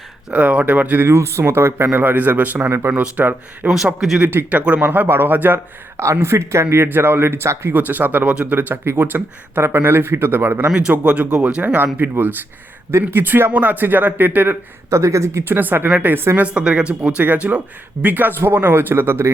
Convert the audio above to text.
What ever, যদি rules মোতাবেক panel হয়, রিজার্ভেশন 100% রোস্টার এবং সব কিছু যদি ঠিকঠাক করে মানা হয়, 12,000 আনফিট ক্যান্ডিডেট যারা অলরেডি চাকরি করছে, 7-8 বছর ধরে চাকরি করছেন, তারা প্যানেলে ফিট হতে পারবেন। আমি যোগ্য অযোগ্য বলছি না, আমি আনফিট বলছি। দেন কিছু এমন আছে যারা টেটের তাদের কাছে কিছু না, সার্টেন একটা SMS তাদের কাছে পৌঁছে গেছিলো, বিকাশ ভবনে হয়েছিল তাদের।